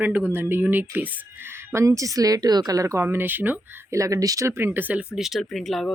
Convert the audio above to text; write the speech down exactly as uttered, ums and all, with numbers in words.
డిఫరెంట్గా ఉందండి, unique piece. మంచి slate colour combination, ఇలాగ digital print, self digital print లాగా.